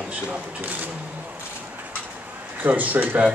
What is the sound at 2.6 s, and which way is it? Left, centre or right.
Speech, right.